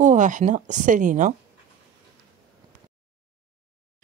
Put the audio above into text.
وها حنا سالينا.